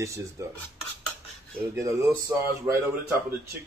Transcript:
Dish is done. So we get a little sauce right over the top of the chicken.